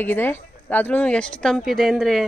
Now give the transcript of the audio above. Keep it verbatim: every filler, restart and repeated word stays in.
ಆಗಿದೆ. ಆದ್ರೂ ಎಷ್ಟು ತಂಪಿದೆ ಅಂದರೆ.